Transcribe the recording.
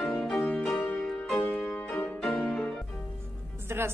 Здравствуйте.